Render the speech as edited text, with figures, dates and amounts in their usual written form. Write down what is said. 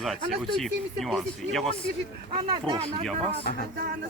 Оці нюанси. Я вас прошу, я вас.